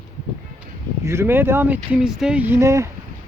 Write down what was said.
Yürümeye devam ettiğimizde yine